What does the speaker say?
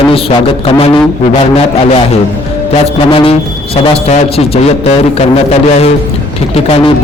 स्वागत कमानी उभारण्यात आल्या आहेत. त्याचप्रमाणे सभास्थळाची जय्यत तयारी करण्यात आली आहे. ठिकठिकाणी.